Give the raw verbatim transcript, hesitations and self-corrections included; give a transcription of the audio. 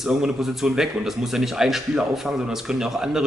Irgendwo eine Position weg und das muss ja nicht ein Spieler auffangen, sondern es können ja auch andere.